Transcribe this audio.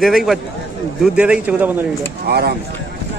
दे देगी, दूध दे देगी 14-15 लीटर आराम से।